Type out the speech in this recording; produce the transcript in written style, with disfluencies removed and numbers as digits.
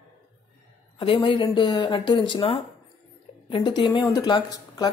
அதே மாதிரி ரெண்டு நட்டு இருந்துச்சுன்னா ரெண்டுத்தையுமே வந்து கிளாக்.